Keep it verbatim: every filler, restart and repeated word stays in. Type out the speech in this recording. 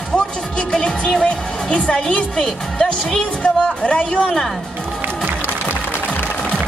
Творческие коллективы и солисты Ташлинского района.